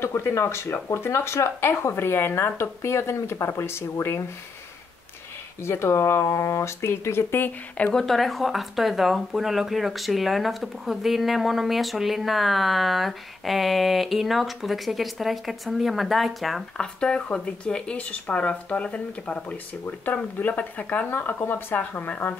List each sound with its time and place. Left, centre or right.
0.0 s speech: left
5.6 s speech: left
7.9 s speech: centre
16.7 s speech: centre